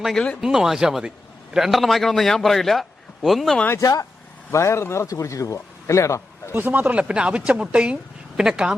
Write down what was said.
ഉണ്ടെങ്കിൽ ഒന്ന് വാങ്ങിച്ചാൽ മതി. രണ്ടെണ്ണം വാങ്ങിക്കണമെന്ന് ഞാൻ പറയില്ല. ഒന്ന് വാങ്ങിച്ചാൽ വയറ് നിറച്ച് കുടിച്ചിട്ട് പോവാം, അല്ലേ ഏട്ടാ? ജ്യൂസ് മാത്രമല്ല, പിന്നെ അവിച്ച മുട്ടയും പിന്നെ.